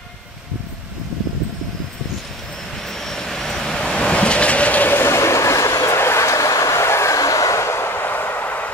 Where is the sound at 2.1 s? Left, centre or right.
Centre; by 4.9 s left.